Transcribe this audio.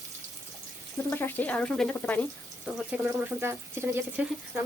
নতুন বাসা আসছি আর রসুন ব্লেন্ডার করতে পারিনি, তো হচ্ছে কোনো রকম রসুনটা ছেঁচে দিয়ে ছেঁচে।